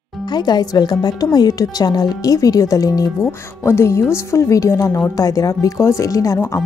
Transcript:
Hi guys, welcome back to my YouTube channel. ಈ ವಿಡಿಯೋದಲ್ಲಿ ನೀವು ಒಂದು ಯೂಸ್ಫುಲ್ ವಿಡಿಯೋನ ನೋಡ್ತಾ ಇದ್ದೀರಾ, because ಇಲ್ಲಿ ನಾನು.